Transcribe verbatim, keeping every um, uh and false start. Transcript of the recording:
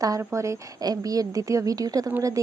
তারপরে বিয়ের দ্বিতীয় ভিডিওটা তোমরা।